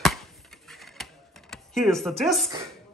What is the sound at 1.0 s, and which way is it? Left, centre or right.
Printer, centre.